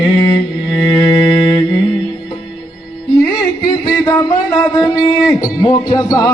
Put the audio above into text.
ಈಕಿಸಿದ ಮನದ ನೀ ಮೋಕ್ಷ.